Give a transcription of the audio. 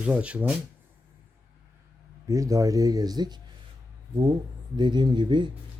Açılan bir daireye gezdik. Bu dediğim gibi.